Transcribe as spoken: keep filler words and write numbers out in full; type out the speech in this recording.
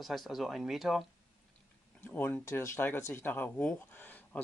Das heißt also ein Meter, und das steigert sich nachher hoch.